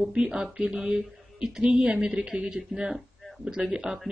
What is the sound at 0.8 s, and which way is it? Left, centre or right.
Speech, right.